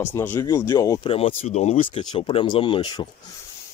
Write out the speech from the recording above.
Наживил, делал вот прямо отсюда. Он выскочил, прям за мной шел.